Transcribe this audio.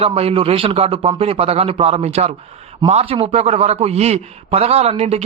ఇండ్లు ration card పంపిణీ పథకాన్ని ప్రారంభించారు. మార్చి 31 వరకు ఈ పథకాలన్నింటికి.